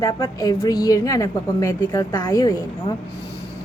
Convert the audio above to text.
Dapat every year nga nagpapamedical tayo eh, no?